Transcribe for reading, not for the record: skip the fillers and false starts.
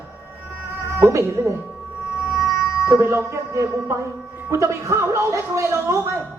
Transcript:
มึงไม่เห็นเลยไง ชเวลองแย่งเมียกูไป กูจะไปฆ่าพระองค์ และชเวลองรู้ไหม